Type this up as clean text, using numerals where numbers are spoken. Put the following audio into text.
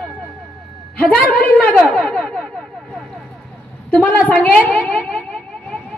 हजार मुलींमाग तुम्हाला सांगेल.